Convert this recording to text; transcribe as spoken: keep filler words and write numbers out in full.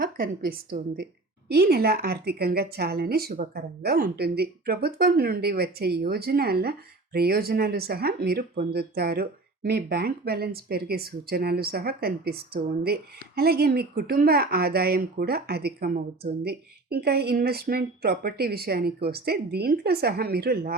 కనిపిస్తుంది. ఈ నెల ఆర్థికంగా చాలానే శుభకరంగా ఉంటుంది. ప్రభుత్వం నుండి వచ్చే యోజనల ప్రయోజనాలు సహా మీరు పొందుతారు. మీ బ్యాంక్ బ్యాలెన్స్ పెరిగే సూచనలు సహా కనిపిస్తూ ఉంది. అలాగే మీ కుటుంబ ఆదాయం కూడా అధికమవుతుంది. ఇంకా ఇన్వెస్ట్మెంట్ ప్రాపర్టీ విషయానికి వస్తే దీంట్లో సహా మీరు.